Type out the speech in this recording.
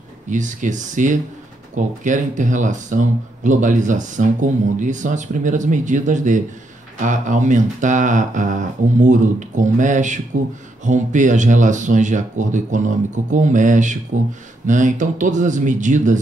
E esquecer qualquer inter-relação, globalização com o mundo. E são as primeiras medidas dele. Aumentar o muro com o México, romper as relações de acordo econômico com o México, né? Então, todas as medidas.